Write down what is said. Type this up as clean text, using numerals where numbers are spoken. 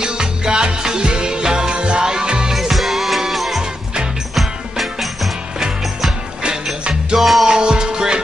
You got to legalize it. And don't.